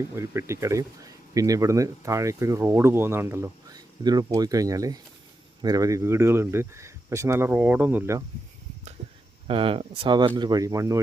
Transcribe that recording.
ഒരു പെട്ടിക്കടയും പിന്നെ ഇവിടുന്ന് താഴേക്കൊരു റോഡ് പോകുന്നുണ്ടല്ലോ. ഇതിലൂടെ പോയി കഴിഞ്ഞാൽ നിരവധി വീടുകളുണ്ട്. പക്ഷെ നല്ല റോഡൊന്നുമില്ല. സാധാരണ ഒരു വഴി, മണ്ണ് വഴി.